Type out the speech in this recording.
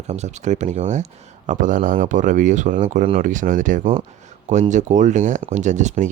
Subscribe பண்ணிக்கோங்க. அப்போ தான் நாங்கள் போடுற வீடியோஸ் உடனுக்குடன் நோட்டிஃபிகேஷன் வந்துகிட்டே இருக்கும். கொஞ்சம் கோல்டுங்க, கொஞ்சம் அட்ஜஸ்ட் பண்ணி.